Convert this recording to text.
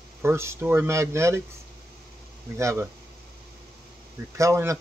First Story Magnetics, we have a repelling.